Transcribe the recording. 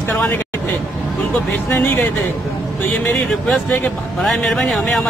करवाने गए थे, उनको बेचने नहीं गए थे। तो ये मेरी रिक्वेस्ट है कि बराए मेहरबानी हमें हमारे।